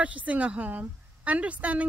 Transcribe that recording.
Purchasing a home, understanding